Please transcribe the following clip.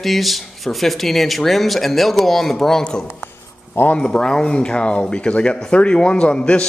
For 15-inch rims, and they'll go on the Bronco, on the brown cow, because I got the 31s on this